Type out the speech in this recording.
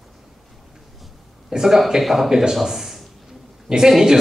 それでは結果発表いたします。2023。